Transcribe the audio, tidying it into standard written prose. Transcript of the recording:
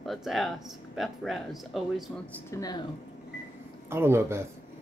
Let's ask. Beth Raz always wants to know. I don't know, Beth.